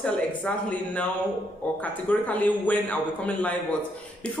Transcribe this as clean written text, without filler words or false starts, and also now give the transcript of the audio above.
Tell exactly now or categorically when I'll be coming live, but before